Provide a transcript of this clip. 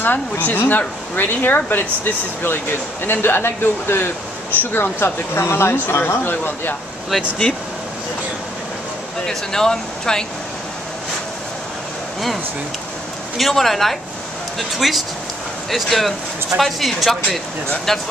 Which is not ready here, but this is really good. And then I like the sugar on top, the caramelized sugar is really well. Yeah. Let's dip. Okay, so now I'm trying. You know what I like? The twist is the spicy chocolate. That's